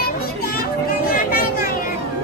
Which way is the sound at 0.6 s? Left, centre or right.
Left.